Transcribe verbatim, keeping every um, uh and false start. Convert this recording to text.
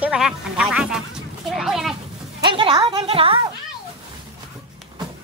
Trước rồi ha, mình khám phá xe. Thêm cái rổ, thêm cái rổ.